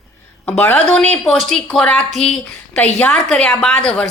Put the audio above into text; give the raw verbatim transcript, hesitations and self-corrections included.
બળદોને પૌષ્ટિક ખોરાકથી તૈયાર કર્યા બાદ.